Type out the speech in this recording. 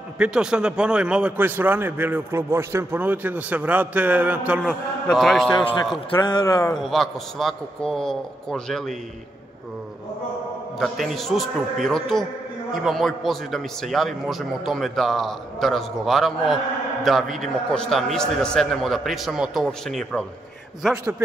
Pitao sam da ponovim, ove koji su ranije bili u klubu, hoćete im ponuditi da se vrate, eventualno da tražite još nekog trenera? Ovako, svako ko želi da tenis uspe u Pirotu, ima moj poziv da mi se javi, možemo o tome da razgovaramo, da vidimo ko šta misli, da sednemo da pričamo, to uopšte nije problem. Zašto je